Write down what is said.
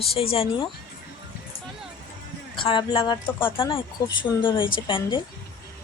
অবশ্যই জানিও। খারাপ লাগার তো কথা নয়, খুব সুন্দর হয়েছে প্যান্ডেল।